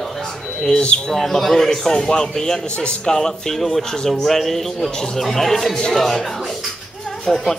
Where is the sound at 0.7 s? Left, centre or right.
Left.